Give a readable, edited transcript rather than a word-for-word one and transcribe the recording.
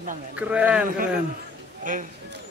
Keren, keren.